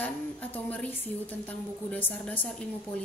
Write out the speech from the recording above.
Atau mereview tentang buku Dasar-Dasar Ilmu Politik.